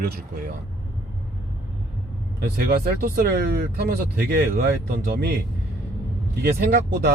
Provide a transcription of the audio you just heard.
올려줄 거예요. 그래서 제가 셀토스를 타면서 되게 의아했던 점이 이게 생각보다